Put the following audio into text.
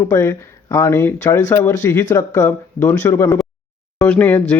रुपये आणि 40व्या वर्षी हीच रक्कम 200 रुपये. योजनेत जे.